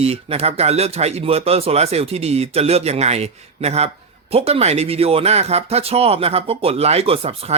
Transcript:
นะครับ การเลือกใช้อินเวอร์เตอร์โซลาร์เซลล์ที่ดีจะเลือกยังไงนะครับ พบกันใหม่ในวิดีโอหน้าครับ ถ้าชอบนะครับก็กดไลค์กด subscribe.